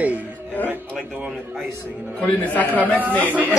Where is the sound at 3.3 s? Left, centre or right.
Right.